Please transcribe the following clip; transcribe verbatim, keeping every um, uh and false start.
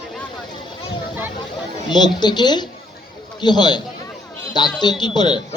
মুখ থেকে কি হয়? দাঁত থেকে কি পড়ে?